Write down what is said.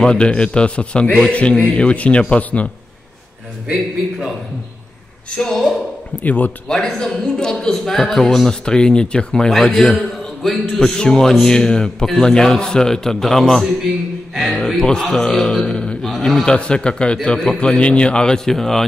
Майявады, это сатсанга очень и очень опасно. И вот каково настроение тех майявади, почему они поклоняются, это драма, просто имитация какая-то, поклонение арати, а